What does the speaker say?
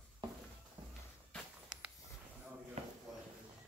Now you have to splice this.